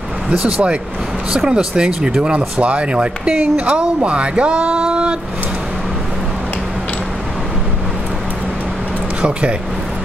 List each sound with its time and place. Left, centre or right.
0.3 s speech: right
1.5 s speech: centre
9.2 s speech: right